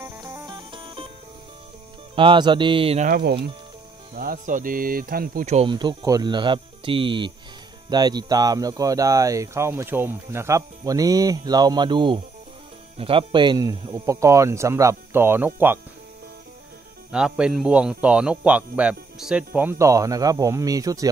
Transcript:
สวัสดีนะครับผม นะสวัสดีท่านผู้ชมทุกคนนะครับที่ ได้ติดตามแล้วก็ได้เข้ามาชมนะครับวันนี้เรามาดู นะครับเป็นอุปกรณ์สำหรับต่อนกกวัก นะเป็นบ่วงต่อนกกวักแบบเซตพร้อมต่อนะครับผมมีชุดเสียง